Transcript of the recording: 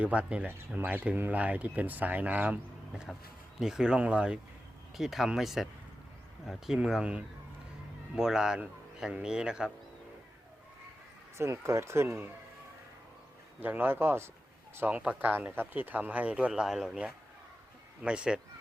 วัดนี่แหละ หมายถึงลายที่เป็นสายน้ำนะครับ นี่คือร่องรอย ที่ทำไม่เสร็จ ที่เมือง โบราณแห่งนี้นะครับ ซึ่งเกิดขึ้น อย่างน้อยก็ สองประการนะครับที่ทำให้ลวดลายเหล่านี้ ไม่เสร็จ